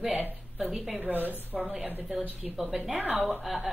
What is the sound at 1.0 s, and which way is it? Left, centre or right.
Speech, right.